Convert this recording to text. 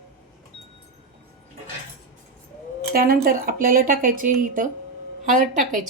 त्यानंतर आपल्याला टाकायची इथं हळद टाकायची.